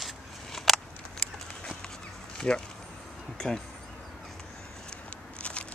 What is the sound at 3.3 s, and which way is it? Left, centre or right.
Speech, centre.